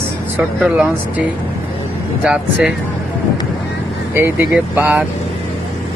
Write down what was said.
ছোট্ট লঞ্চটি যাচ্ছে এইদিকে পার।